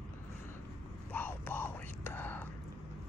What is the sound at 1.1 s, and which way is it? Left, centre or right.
Whispering, centre.